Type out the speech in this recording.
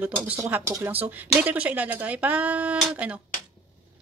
Luto. Gusto ko half cook lang. So, later ko siya ilalagay pag, ano,